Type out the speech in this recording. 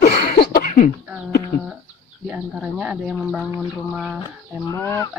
Di antaranya ada yang membangun rumah tembok,